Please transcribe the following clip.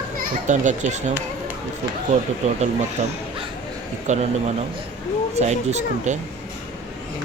మొత్తానికి వచ్చేసినాం. ఈ food court total మొత్తం ఇక్కడ నుండి మనం సైడ్ చూసుకుంటే.